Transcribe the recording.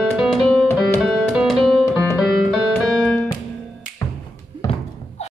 (no speech)